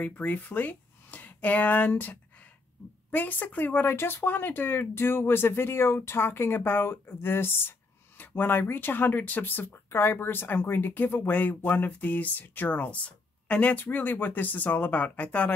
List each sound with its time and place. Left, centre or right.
0.0 s speech: left
9.7 s speech: left